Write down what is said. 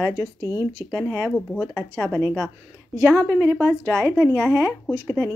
जो steam chicken है वो बहुत अच्छा बनेगा। यहाँ पे मेरे पास ड्राई धनिया है, खुश्क धनिया।